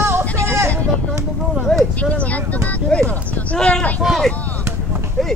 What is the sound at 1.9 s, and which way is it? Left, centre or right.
Speech, left.